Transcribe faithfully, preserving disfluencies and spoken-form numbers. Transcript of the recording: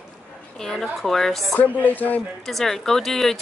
And of course, Creme brulee time. Dessert. Go do your